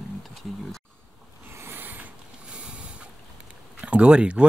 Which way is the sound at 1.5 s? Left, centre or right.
Right.